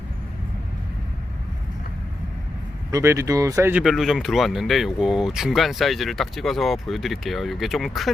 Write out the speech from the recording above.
블루베리도 사이즈별로 좀 들어왔는데 요거 중간 사이즈를 딱 찍어서 보여드릴게요. 요게 좀 큰.